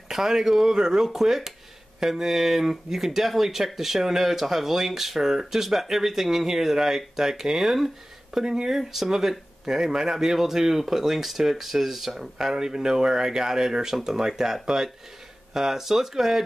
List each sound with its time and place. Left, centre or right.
0.1 s speech: centre
1.0 s speech: centre
8.4 s speech: centre
8.7 s speech: centre
12.5 s speech: right